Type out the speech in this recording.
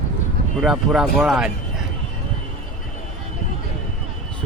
પૂરા પૂરા ભોળાદ.